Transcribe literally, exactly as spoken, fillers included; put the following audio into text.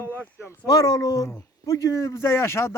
Var olun. Bu günü bize yaşadan.